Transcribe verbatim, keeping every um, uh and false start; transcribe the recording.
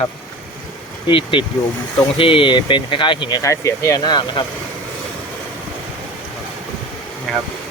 ที่ติดอยู่ตรงที่เป็นคล้ายๆหินคล้ายๆเสียญพญานาคนะครับ นะครับ